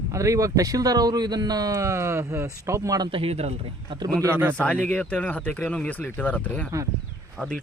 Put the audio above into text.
ಅಂದ್ರೆ ಇವಾಗ ತಹಶೀಲ್ದಾರ್ ಅವರು ಇದನ್ನ ಸ್ಟಾಪ್ ಮಾಡಂತ ಹೇಳಿದ್ರಲ್ರಿ, ಅದ್ರ ಬಗ್ಗೆ ಏನ್ ಅದ ಸಾಲಿಗೆ ಅಂತೇಳಿ 10 ಎಕರೆನೂ ಮೀಸಲು ಇಟ್ಟಿದಾರತ್ರಿ. ಹಾಂ. ಅದು.